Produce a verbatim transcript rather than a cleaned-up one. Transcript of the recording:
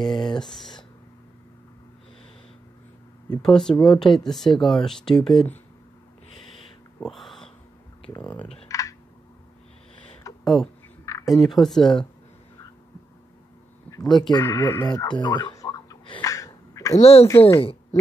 Yes. You're supposed to rotate the cigar, stupid. Oh, God. Oh, and you're supposed to lick and whatnot there. Another thing.